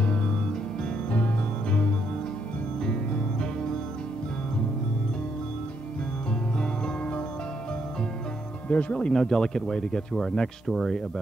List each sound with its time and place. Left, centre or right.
0.8 s music: centre
8.6 s speech: left; by 11.0 s centre